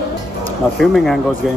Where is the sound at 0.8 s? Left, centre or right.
Centre.